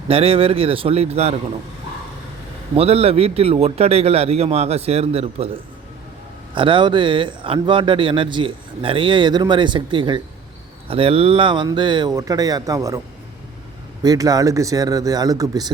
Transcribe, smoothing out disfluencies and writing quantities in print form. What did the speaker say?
நிறைய பேருக்கு இதை சொல்லிட்டு தான் இருக்கணும். முதல்ல வீட்டில் ஒட்டடைகள் அதிகமாக சேர்ந்திருப்பது, அதாவது அன்வான்ட் எனர்ஜி, நிறைய எதிர்மறை சக்திகள், அதெல்லாம் ஒட்டடையாக தான் வரும். வீட்டில் அழுக்கு சேர்றது, அழுக்கு பிசு.